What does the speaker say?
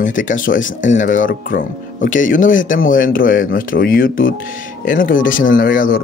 En este caso es el navegador Chrome. Ok, una vez estemos dentro de nuestro YouTube, en lo que vendría siendo el navegador,